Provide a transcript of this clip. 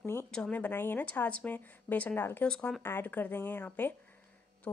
जो हमने बनाई है ना छाछ में बेसन डाल के, उसको हम ऐड कर देंगे यहाँ पे। तो।